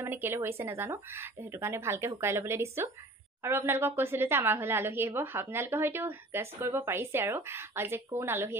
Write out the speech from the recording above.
মানে কেলৈ হৈছে নাজানো, সেইটো কাৰণে ভালকৈ শুকাই ল'বলৈ দিছোঁ। আৰু আপোনালোকক কৈছিলোঁ যে আমাৰ ঘৰলৈ আলহী আহিব। আপোনালোকে হয়তো গেছ কৰিব পাৰিছে আৰু যে কোন আলহী।